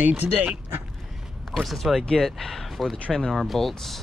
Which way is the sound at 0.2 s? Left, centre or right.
Right.